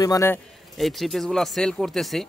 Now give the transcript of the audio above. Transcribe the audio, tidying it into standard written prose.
পরিমাণে এই থ্রি পিসগুলো সেল করতেছি।